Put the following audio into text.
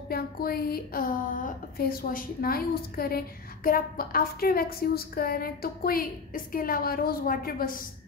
या कोई face wash ना यूज़ करें। अगर आप after wax use कर रहे हैं तो कोई इसके अलावा रोज़ वाटर बस।